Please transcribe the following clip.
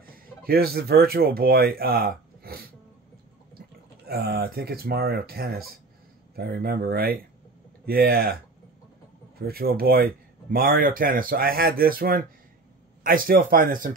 Here's the Virtual Boy. I think it's Mario Tennis, if I remember right. Yeah. Virtual Boy Mario Tennis. So I had this one. I still find this in